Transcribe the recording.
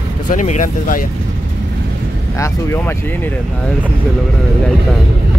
Que son inmigrantes, vaya. Ah, subió machín, miren. A ver si se logra ver, ahí está.